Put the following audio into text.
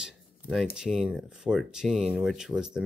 1914, which was the